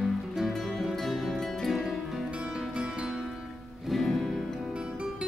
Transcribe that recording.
(no speech)